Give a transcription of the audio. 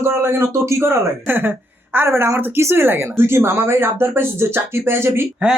করা লাগে না তো কি করা লাগে? আরে বেটা, আমার তো কিছুই লাগে না। তুই কি মামা ভাইয়ের আবদার পাইছিস যে চাকরি পেয়ে যাবি? হ্যাঁ।